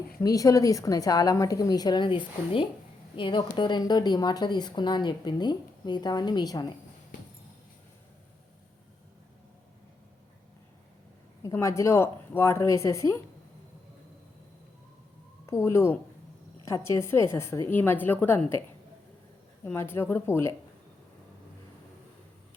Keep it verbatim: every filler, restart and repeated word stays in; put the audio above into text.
మీషోలో తీసుకున్నాయి, చాలా మటుకు మీషోలోనే తీసుకుంది. ఏదో ఒకటో రెండో డీమార్ట్లో తీసుకున్నా అని చెప్పింది, మిగతావన్నీ మీషోనే. ఇంకా మధ్యలో వాటర్ వేసేసి పూలు కట్ చేసి వేసేస్తుంది. ఈ మధ్యలో కూడా అంతే, ఈ మధ్యలో కూడా పూలే.